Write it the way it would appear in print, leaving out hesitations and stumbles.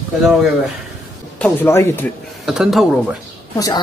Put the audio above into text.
ꯀꯩꯗꯧꯔꯒꯦ ꯚꯥꯏ? ꯊꯛꯎꯁꯤ ꯂꯥꯛꯑꯣ, ꯑꯩꯒꯤ ꯇ꯭ꯔꯤꯠ꯫ ꯅꯊꯟ ꯊꯛꯎꯔꯣ ꯚꯥꯏ꯫ ꯃꯁꯤ।